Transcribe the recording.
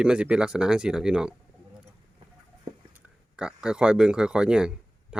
มันสิเป็นลักษณะจั่งซี้ล่ะพี่น้อง ก็ค่อยๆ เบิ่งค่อยๆ แยง ถ้